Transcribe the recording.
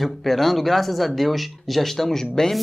Recuperando, graças a Deus, já estamos bem.